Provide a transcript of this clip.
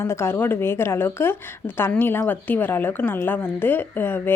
அந்த கருவாடு வேகிற அளவுக்கு, அந்த தண்ணிலாம் வற்றி வர அளவுக்கு நல்லா வந்து.